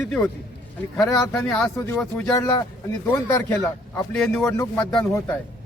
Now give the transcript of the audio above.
स्थिती होती आणि खऱ्या अर्थाने आज तो दिवस उजाडला आणि 2 तारखेला आपली हे निवडणूक मतदान होत आहे.